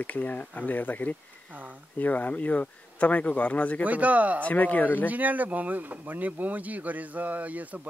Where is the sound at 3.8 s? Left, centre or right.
Right.